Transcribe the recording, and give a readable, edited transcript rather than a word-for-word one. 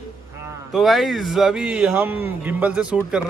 तो गाइस अभी हम गिम्बल से शूट कर रहे।